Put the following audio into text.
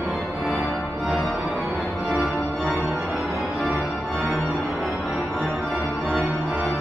(no speech)